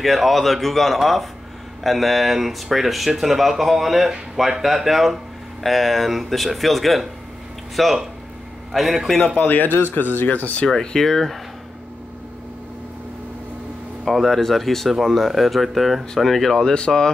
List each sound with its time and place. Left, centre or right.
0.0 s speech: centre
9.4 s speech: left
10.2 s speech: left
10.7 s speech: centre
14.0 s speech: centre
16.7 s speech: left